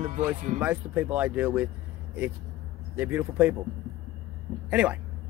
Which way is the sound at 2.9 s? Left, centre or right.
Centre.